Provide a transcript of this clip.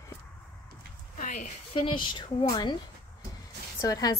I finished one, so it has